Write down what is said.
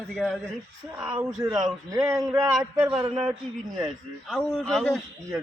আউসের আউস ন্যাংরা আটপার পারে না, টিভি নিয়ে আসে। আউস। আউস কি?